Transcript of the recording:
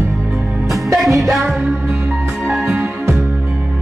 Take me down.